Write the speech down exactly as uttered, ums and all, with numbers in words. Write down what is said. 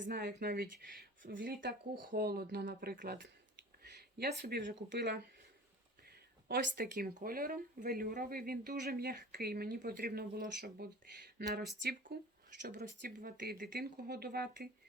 Знаю, як навіть в літаку холодно, наприклад. Я собі вже купила ось таким кольором, велюровий, він дуже м'який. Мені потрібно було, щоб на розстібку, щоб розстібувати і дитинку годувати.